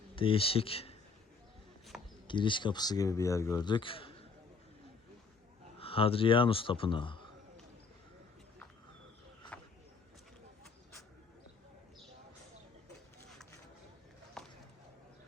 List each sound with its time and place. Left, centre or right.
0.2 s speech: centre
2.2 s speech: centre
5.8 s speech: left
14.4 s a sound: centre